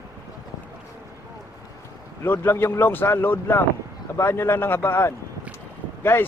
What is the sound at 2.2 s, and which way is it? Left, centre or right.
Speech, left.